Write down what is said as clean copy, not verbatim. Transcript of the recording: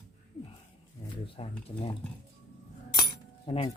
ดูไส้มันจะแน่น ถ้าแน่น